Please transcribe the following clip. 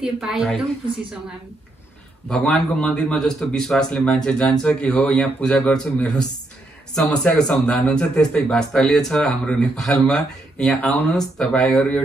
त्यो पाए एकदम खुसी छौँ हामी। भगवानको मन्दिरमा जस्तो विश्वासले मान्छे जान्छ कि हो यहाँ पूजा गर्छु मेरो समस्याको समाधान हुन्छ, त्यस्तै वात्सल्य छ हाम्रो नेपालमा। यहाँ आउनुहोस् तपाईँहरू।